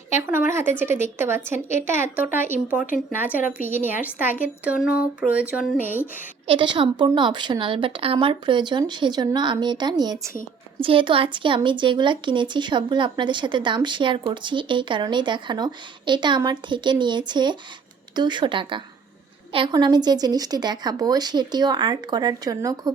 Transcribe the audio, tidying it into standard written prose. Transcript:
এখন আমার হাতে যেটা দেখতে পাচ্ছেন এটা এতটা ইম্পর্টেন্ট না, যারা বিগিনার্স তাদের জন্য প্রয়োজন নেই, এটা সম্পূর্ণ অপশনাল, বাট আমার প্রয়োজন সেজন্য আমি এটা নিয়েছি। যেহেতু আজকে আমি যেগুলো কিনেছি সবগুলো আপনাদের সাথে দাম শেয়ার করছি, এই কারণেই দেখানো। এটা আমার থেকে নিয়েছে 200 টাকা। এখন আমি যে জিনিসটি দেখাবো সেটিও আর্ট করার জন্য খুব